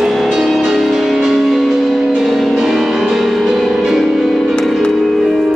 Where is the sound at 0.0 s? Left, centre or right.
Centre.